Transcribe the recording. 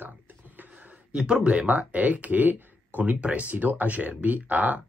Il problema è che con il prestito Acerbi ha